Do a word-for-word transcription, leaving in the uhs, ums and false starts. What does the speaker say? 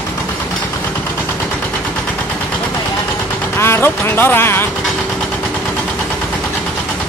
À, rút thằng đó ra hả?